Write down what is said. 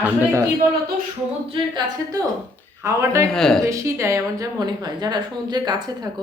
আসলে কি বলতো, সমুদ্রের কাছে তো হাওয়াটা একটু বেশি দেয় আমার যা মনে হয়, যারা সমুদ্রের কাছে থাকো।